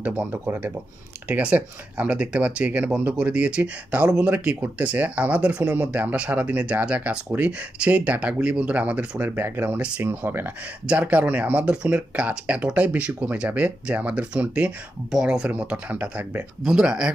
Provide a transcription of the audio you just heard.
বন্ধ করে দেব। ঠিক আছে, আমরা দেখতে পাচ্ছি এখানে বন্ধ করে দিয়েছি। তাহলে বন্ধুরা কি করতেছে, আমাদের ফোনের মধ্যে আমরা সারাদিনে যা যা কাজ করি সেই ডাটাগুলি বন্ধুরা আমাদের ফোনের ব্যাকগ্রাউন্ডে সিঙ্ক হবে না, যার কারণে আমাদের ফোনের কাজ এতটাই বেশি কমে যাবে যে আমাদের ফোনটি বরফের মতো ঠান্ডা থাকবে। বন্ধুরা।